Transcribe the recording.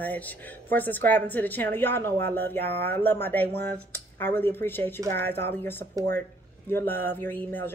For subscribing to the channel. Y'all know I love y'all. I love my day ones. I really appreciate you guys, all of your support, your love, your emails,